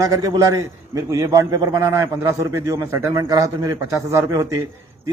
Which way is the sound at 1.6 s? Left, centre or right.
Right.